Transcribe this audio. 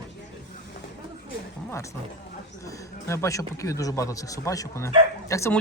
Марсно. Ну, я бачу по Києві дуже багато цих собачок. Вони. Як це?